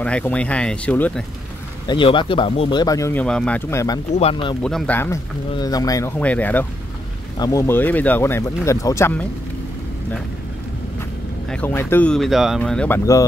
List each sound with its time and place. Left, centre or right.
0.0 s speech: centre
1.9 s speech: left
4.6 s speech: centre
11.4 s speech: centre